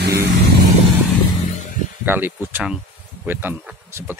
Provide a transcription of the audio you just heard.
Di Kalipucang Wetan seperti.